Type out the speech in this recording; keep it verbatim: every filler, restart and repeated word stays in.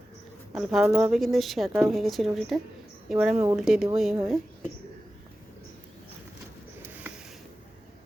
আর ভালোভাবে কিন্তু সেঁকাও হয়ে গেছে রুটিটা। এবার আমি উল্টে দেবো এইভাবে।